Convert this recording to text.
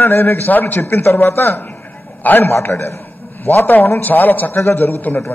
అనేక సార్లు చెప్పిన తర్వాత ఆయన మాట్లాడారు. వాతావరణం చాలా చక్కగా జరుగుతున్నటువంటి.